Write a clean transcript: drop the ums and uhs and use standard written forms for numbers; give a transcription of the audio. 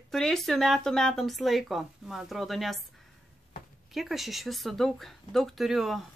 Turėsiu metų metams laiko, man atrodo, nes kiek aš iš viso daug, daug turiu.